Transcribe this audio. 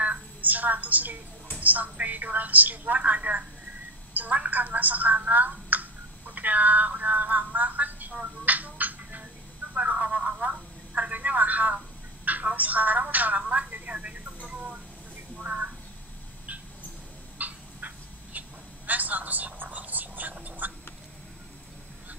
100 ribu sampai 200 ribuan ada. Cuman karena sekarang udah lama kan, kalau dulu tuh itu tuh baru awal-awal harganya mahal. Kalau sekarang udah lama jadi harganya tuh turun, lebih murah. 100 ribu, 200 ribu ya itu kan.